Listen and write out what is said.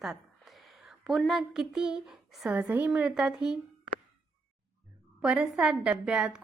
पुन्हा किती सहजही मिळतात ही. परसात, डब्यात.